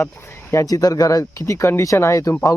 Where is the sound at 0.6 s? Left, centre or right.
Left.